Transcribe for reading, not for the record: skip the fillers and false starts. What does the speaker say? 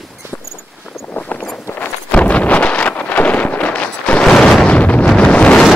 (no speech)